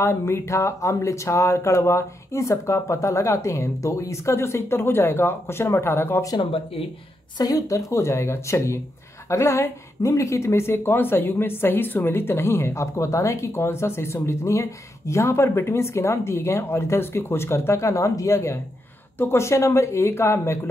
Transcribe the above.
मीठा, अम्ल, क्षार, कड़वा, इन सब का पता लगाते हैं। तो इसका जो सही उत्तर हो जाएगा क्वेश्चन नंबर 18 का option number A सही उत्तर हो जाएगा। चलिए अगला है, निम्नलिखित में से कौन सा युग में सही सुमेलित नहीं है? आपको बताना है कि कौन सा सही सुमेलित नहीं है। यहाँ पर विटामिन के नाम दिए गए हैं और इधर उसके खोजकर्ता का नाम दिया गया है। तो question number A का मैकुलर।